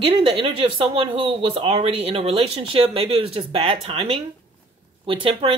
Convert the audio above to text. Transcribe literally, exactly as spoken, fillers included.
Getting the energy of someone who was already in a relationship. Maybe it was just bad timing with Temperance.